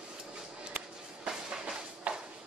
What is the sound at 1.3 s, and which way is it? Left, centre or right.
Music, centre.